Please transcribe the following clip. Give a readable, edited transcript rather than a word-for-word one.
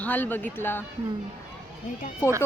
महाल बघितला, फोटो.